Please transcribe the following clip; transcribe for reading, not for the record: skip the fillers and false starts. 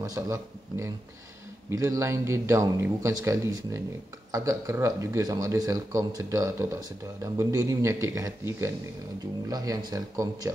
Masalah yang bila line dia down ni bukan sekali sebenarnya, agak kerap juga, sama ada Celcom sedar atau tak sedar. Dan benda ni menyakitkan hati kerana jumlah yang Celcom charge.